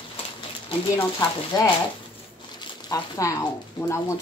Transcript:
And then on top of that, I found when I went